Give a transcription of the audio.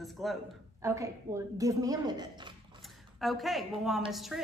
Globe. Okay, well, give me a minute. Okay, well, while Miss Trish